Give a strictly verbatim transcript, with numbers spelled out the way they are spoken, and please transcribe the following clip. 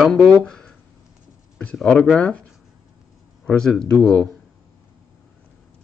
Jumbo. Is it autographed? Or is it dual?